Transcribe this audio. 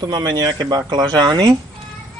Tu máme nejaké baklažány.